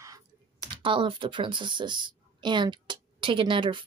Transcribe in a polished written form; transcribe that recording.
All of the princesses and take another.